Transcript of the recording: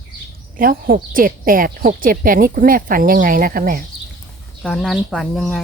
แล้ว678 678นี่คุณแม่ฝันยังไงนะคะแม่ ตอนนั้นฝันยังไง